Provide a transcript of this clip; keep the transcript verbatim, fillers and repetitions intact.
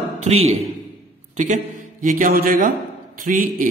Three ए, ठीक है, ये क्या हो जाएगा थ्री ए।